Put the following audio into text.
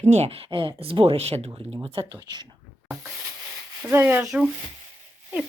Ні, зборище дурнів, оце точно. Так, зав'яжу. І